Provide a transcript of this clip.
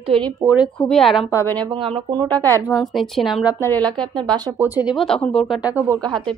তৈরি, পরে খুবই আরাম পাবেন এবং আমরা কোনো টাকা অ্যাডভান্স নিচ্ছি না। আমরা আপনার এলাকায় আপনার বাসা পৌঁছে দিব, তখন বোরকার টাকা বোরকা হাতে।